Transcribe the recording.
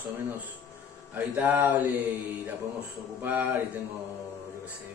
O menos habitable y la podemos ocupar y tengo, yo qué sé,